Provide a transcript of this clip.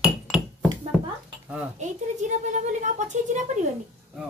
ବାପା, ହଁ। ଏଇଥିରେ ଜିରା ପଇଲା ବୋଲି ଆଉ ପଛେ ଜିରା ପଡ଼ିବନି?